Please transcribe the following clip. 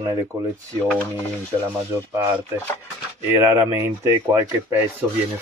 Nelle collezioni per la maggior parte, e raramente qualche pezzo viene.